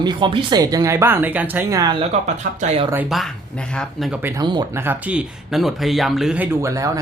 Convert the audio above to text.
มีความพิเศษยังไงบ้างในการใช้งานแล้วก็ประทับใจอะไรบ้างนะครับ นั่นก็เป็นทั้งหมดนะครับที่นนดพยายามรื้อให้ดูกันแล้วนะ